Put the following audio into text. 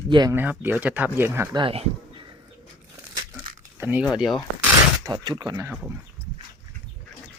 แยงนะครับ เดี๋ยวจะทับแยงหักได้ ตอนนี้ก็เดี๋ยว ถอดชุดก่อนนะครับผม